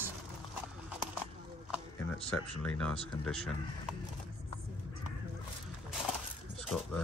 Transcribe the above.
In exceptionally nice condition. It's got the